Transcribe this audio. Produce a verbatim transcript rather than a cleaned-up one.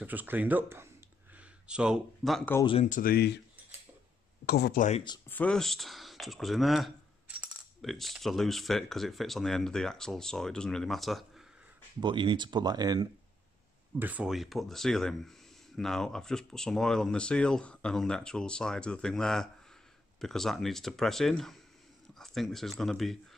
I've just cleaned up. So that goes into the cover plate first, just goes in there. It's a loose fit because it fits on the end of the axle, so it doesn't really matter. But you need to put that in before you put the seal in. Now I've just put some oil on the seal and on the actual sides of the thing there, because that needs to press in. I think this is gonna be